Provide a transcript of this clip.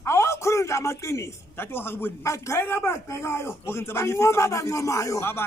Awakhulumi nje amaqiniso. Ntate o ha re bue nnete. Bagxeka abagxekayo. O re ntse ba Bancoma abancomayo. Ba.